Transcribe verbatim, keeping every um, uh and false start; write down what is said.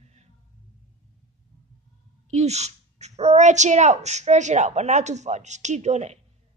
You stretch it out, stretch it out, but not too far. Just keep doing it.